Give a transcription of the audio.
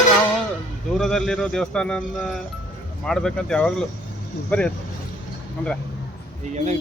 ನಾವು ದೂರದಲ್ಲಿರೋ ದೇವಸ್ಥಾನನ ಮಾಡ್ಬೇಕಂತ ಯಾವಾಗಲೂ ಬರೀ ಅಂದ್ರೆ ಈಗ ಏನೇ.